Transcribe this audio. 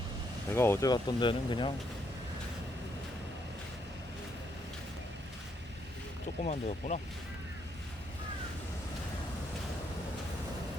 내가 어제 갔던 데는 그냥 조그만 데였구나.